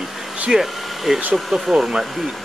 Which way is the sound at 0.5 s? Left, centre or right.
Centre.